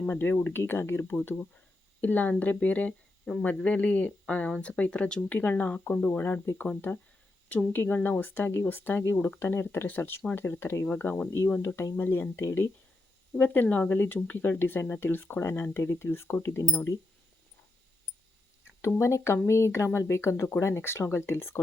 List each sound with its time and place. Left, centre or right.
0.1 s speech: left
7.7 s speech: left
10.8 s speech: centre
11.3 s speech: left
18.9 s speech: left